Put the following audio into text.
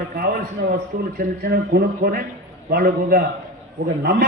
కావలసిన వస్తువులు చిన్న చిన్న కొనుక్కొని వాళ్ళకు ఒక నమ్మకం.